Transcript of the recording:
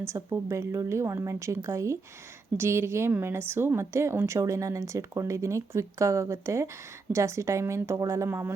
ಸೊಪ್ಪು, ಬೆಳ್ಳುಳ್ಳಿ, ಒಣಮೆಣ್ಸಿನ್ಕಾಯಿ, ಜೀರಿಗೆ, ಮೆಣಸು ಮತ್ತು ಹುಣಸೆ ಹುಳಿನ ನೆನೆಸಿಟ್ಕೊಂಡಿದ್ದೀನಿ. ಕ್ವಿಕ್ಕಾಗುತ್ತೆ, ಜಾಸ್ತಿ ಟೈಮ್ ಏನು ತೊಗೊಳ್ಳಲ್ಲ ಮಾಮೂಲಿ.